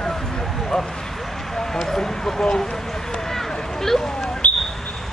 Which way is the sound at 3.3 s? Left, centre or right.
Centre.